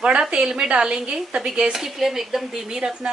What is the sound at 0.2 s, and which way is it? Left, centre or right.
A woman's voice, centre.